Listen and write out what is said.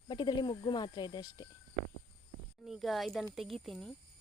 But ಇದರಲ್ಲಿ ಮೊಗ್ಗು ಮಾತ್ರ ಇದೆ ಅಷ್ಟೇ. ನಾನೀಗ ಇದನ್ನು ತೆಗಿತೀನಿ.